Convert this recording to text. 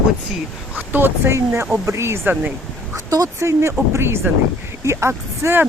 Оці, хто цей необрізаний? Хто цей необрізаний? І акцент.